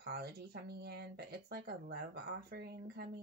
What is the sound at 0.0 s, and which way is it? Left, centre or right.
Speech, right.